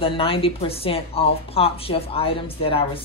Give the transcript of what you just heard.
The 90% off Popshelf items that I received.